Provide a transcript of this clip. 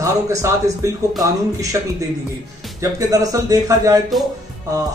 के साथ इस बिल को कानून की शक्ल दे दी गई, जबकि दरअसल देखा जाए तो।